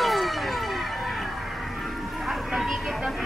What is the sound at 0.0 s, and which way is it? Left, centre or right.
Music, centre.